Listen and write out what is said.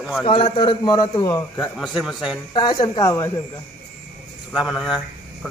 Sekolah turut moro tuwa. Gak mesin-mesin. Tak SMK apa SMK? Sekolah menengah.